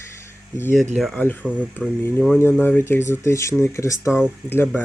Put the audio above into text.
Є для альфа-випромінювання навіть екзотичний кристал, для